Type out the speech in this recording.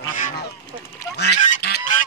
(no speech)